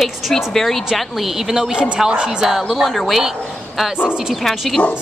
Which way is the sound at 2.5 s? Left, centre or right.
Centre.